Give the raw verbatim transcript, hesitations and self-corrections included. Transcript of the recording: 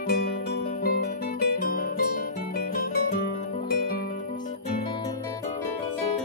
(no speech)